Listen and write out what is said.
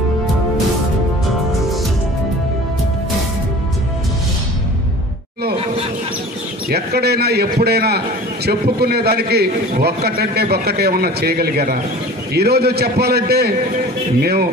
ఎక్కడైనా ఎప్పుడైనా చెప్పుకునే దానికి ఒక్కటంటే ఒక్కటేమన్నా చేయగలిగారా? ఈరోజు చెప్పాలంటే మేము.